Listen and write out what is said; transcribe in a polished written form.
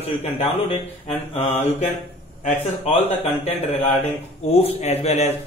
So you can download it and you can access all the content regarding OOPS as well as